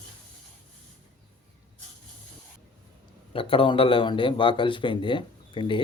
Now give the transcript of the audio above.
ఎక్కడ ఉండలేవండి, బాగా కలిసిపోయింది పిండి.